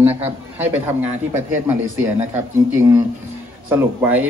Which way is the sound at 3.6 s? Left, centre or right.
Centre.